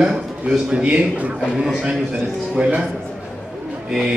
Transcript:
Yo estudié algunos años en esta escuela.